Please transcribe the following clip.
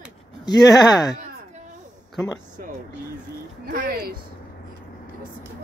Yeah. Come on. So easy. Nice.